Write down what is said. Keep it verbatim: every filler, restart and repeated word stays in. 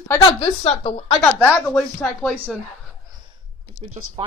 I got this set, the I got that, the laser tag place, and we just find.